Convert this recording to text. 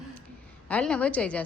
હાલ ને વચાઈ જશે.